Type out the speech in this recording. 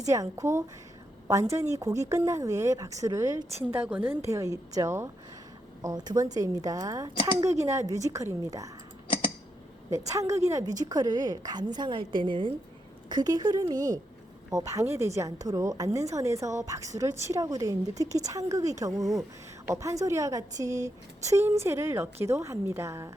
않고 완전히 곡이 끝난 후에 박수를 친다고는 되어 있죠. 두 번째입니다. 창극이나 뮤지컬입니다. 네, 창극이나 뮤지컬을 감상할 때는 극의 흐름이 방해되지 않도록 앉는 선에서 박수를 치라고 되어 있는데, 특히 창극의 경우 판소리와 같이 추임새를 넣기도 합니다.